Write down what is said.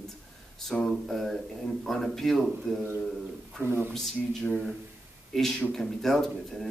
So on appeal, the criminal procedure issue can be dealt with. And